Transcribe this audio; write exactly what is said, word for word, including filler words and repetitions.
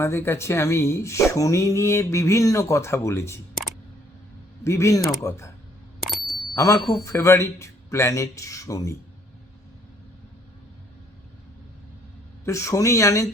আপনাদের কাছে আমি শনি নিয়ে বিভিন্ন কথা বলেছি, বিভিন্ন কথা। আমার খুব ফেভারিট প্ল্যানেট শনি। তো শনি জানেন।